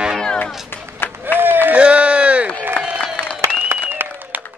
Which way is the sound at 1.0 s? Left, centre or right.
Left.